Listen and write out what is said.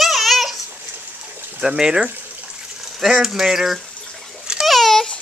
Is that Mater? There's Mater.